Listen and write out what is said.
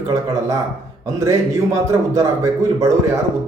ಕಳ್ಕೊಳ್ಳಲ್ಲ. ಅಂದರೆ ನೀವು ಮಾತ್ರ ಉದ್ಧಾರ ಆಗಬೇಕು, ಇಲ್ಲಿ ಬಡವರು ಯಾರು.